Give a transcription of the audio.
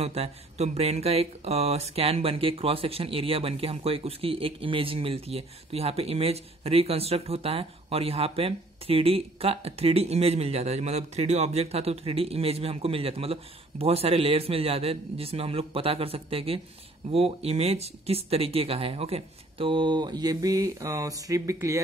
होता है तो ब्रेन का एक स्कैन बन के, cross section area बन के हमको एक उसकी एक इमेजिंग मिलती है। तो यहाँ पे इमेज रिकंस्ट्रक्ट होता है और यहाँ पे 3D का 3D image मिल जाता है। मतलब 3D object था तो 3D image में हमको मिल जाता है, मतलब बहुत सारे लेयर्स मिल जाते हैं जिसमें हम लोग पता कर सकते हैं कि वो इमेज किस तरीके का है। ओके, तो ये भी स्ट्रिप भी क्लियर।